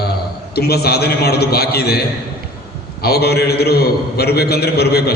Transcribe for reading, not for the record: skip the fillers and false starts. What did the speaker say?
ತುಂಬ ಸಾಧನೆ ಮಾಡೋದು ಬಾಕಿ ಇದೆ. ಅವಾಗ ಅವ್ರು ಹೇಳಿದ್ರು, ಬರಬೇಕಂದ್ರೆ ಬರಬೇಕು.